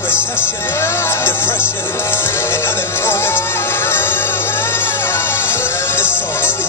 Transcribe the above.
Recession, depression, and unemployment. This song's for